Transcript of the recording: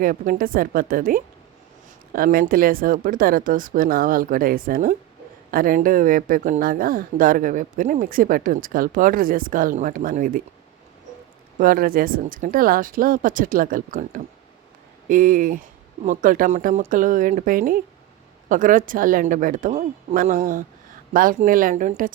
వేపుకుంటే సరిపోతుంది. మెంతులు వేసేటప్పుడు తర్వాత స్పూన్ ఆవాలు కూడా వేసాను. ఆ రెండు వేపుకున్నాక దోరగా వేపుకుని మిక్సీ పట్టి ఉంచుకోవాలి. పౌడర్ చేసుకోవాలన్నమాట మనం. ఇది పౌడర్ చేసి ఉంచుకుంటే లాస్ట్లో పచ్చట్లో కలుపుకుంటాం. ఈ ముక్కలు టమాటా ముక్కలు ఎండిపోయినాయి. ఒకరోజు చాలా ఎండబెడతాం. మనం బాల్కనీలో ఎండ ఉంటే.